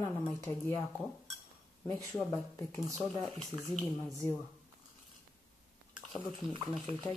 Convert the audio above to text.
Na mahitaji yako, make sure baking soda isizidi maziwa, kwa sababu tunachohitaji.